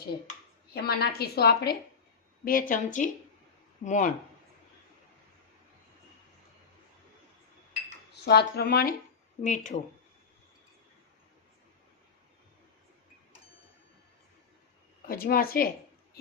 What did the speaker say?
છે. એમાં નાખીશું આપણે 2 ચમચી મોણ, સ્વાદ પ્રમાણે મીઠું. અજમા છે.